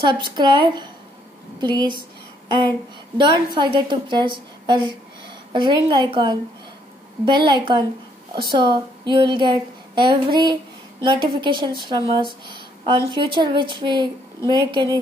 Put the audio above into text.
Subscribe please, and don't forget to press a ring icon, bell icon, so you will get every notifications from us on future which we make any.